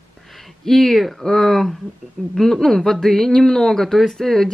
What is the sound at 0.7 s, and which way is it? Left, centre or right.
Speech, centre.